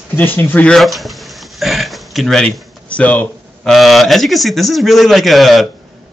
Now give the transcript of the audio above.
Conditioning for Europe. Getting ready. So, as you can see, this is really like a.